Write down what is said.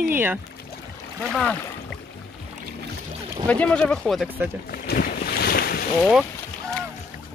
Ні. Давай. Вадим уже виходить, кстати. О.